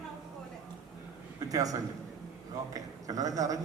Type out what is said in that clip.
വ്യത്യാസമില്ല. ഓക്കെ, ചിലരൊക്കെ അറിഞ്ഞു.